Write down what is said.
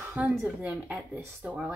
Tons of them at this store.